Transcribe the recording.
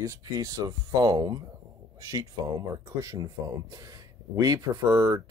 Piece of foam, sheet foam or cushion foam. We prefer